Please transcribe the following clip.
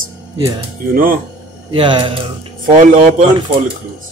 Yeah. You know? Yeah. Full open, full close.